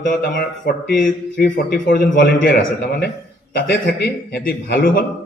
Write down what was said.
আমাৰ 43, 44 জন ভলেণ্টিয়াৰ আছে। তাৰমানে তাতে থাকি সিহঁতি ভালো হ'ল।